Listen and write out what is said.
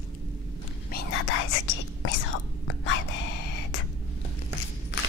みんな大好き味噌マヨネーズ。